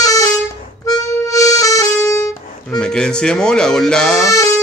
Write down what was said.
Me quedé en si bemol, hago la.